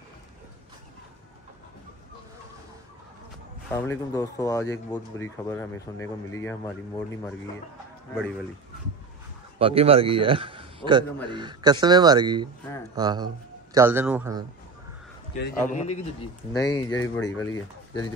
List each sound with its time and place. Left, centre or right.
3.7 s speech: centre
9.6 s a man's voice: centre
15.7 s a man's voice: left
16.5 s speech: centre